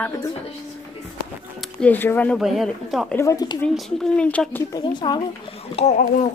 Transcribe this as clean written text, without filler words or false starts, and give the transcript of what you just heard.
Rápido. E a gente vai no banheiro. Então, ele vai ter que vir simplesmente aqui pegar essa água.